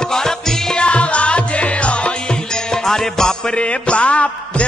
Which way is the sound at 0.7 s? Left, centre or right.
Left.